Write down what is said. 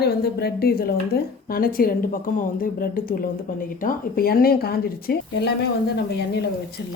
வந்து ப்ரெட்டு இதில் வந்து நனைச்சி ரெண்டு பக்கமும் வந்து ப்ரெட்டு தூளை வந்து பண்ணிக்கிட்டோம். இப்போ எண்ணெயும் காஞ்சிடுச்சு. எல்லாமே வந்து நம்ம எண்ணெயில் வச்சிடலாம்.